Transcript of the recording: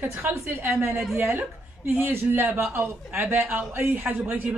كتخلصي الأمانة ديالك اللي هي جلابه أو عباءه أو اي حاجة بغيتي.